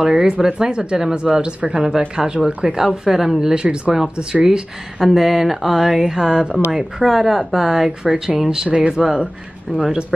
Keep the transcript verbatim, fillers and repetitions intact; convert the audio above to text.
But it's nice with denim as well, just for kind of a casual quick outfit. I'm literally just going off the street. And then I have my Prada bag for a change today as well. I'm going to just